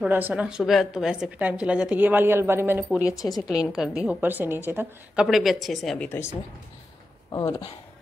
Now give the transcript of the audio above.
थोड़ा सा ना सुबह तो वैसे भी टाइम चला जाता है। ये वाली अलमारी मैंने पूरी अच्छे से क्लीन कर दी ऊपर से नीचे तक, कपड़े भी अच्छे से अभी तो इसमें। और।